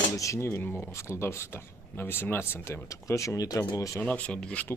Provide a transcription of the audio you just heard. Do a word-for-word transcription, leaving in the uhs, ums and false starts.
Величині він складався так на вісімнадцять сантиметрів. Коротше, мені треба було всього-навсього дві штуки.